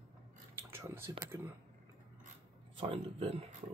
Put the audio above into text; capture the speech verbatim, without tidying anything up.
I'm trying to see if I can find the V I N real